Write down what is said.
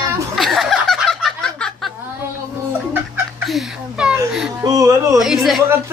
Oh, ano? Hindi na makanta.